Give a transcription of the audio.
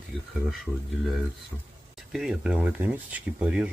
Как хорошо отделяются. Теперь я прямо в этой мисочке порежу.